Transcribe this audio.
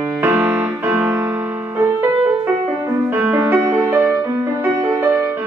(no speech)